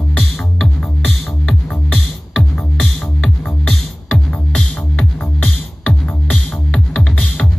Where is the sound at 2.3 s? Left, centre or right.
Centre.